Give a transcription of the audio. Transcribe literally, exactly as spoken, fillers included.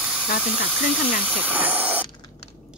รอจนกว่าเครื่องทำงานเสร็จค่ะ